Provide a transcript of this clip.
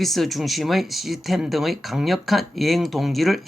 중심의 시스템 등의 강력한 여행 동기를.